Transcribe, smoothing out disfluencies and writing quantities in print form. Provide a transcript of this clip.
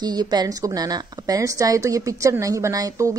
कि ये पेरेंट्स को बनाना, पेरेंट्स चाहे तो ये पिक्चर नहीं बनाए तो।